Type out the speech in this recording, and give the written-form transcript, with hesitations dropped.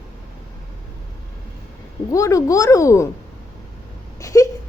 গরু গরু।